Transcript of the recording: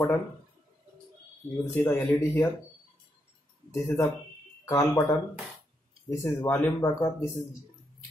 Button. You will see the LED here. This is the call button. This is volume rocker. This is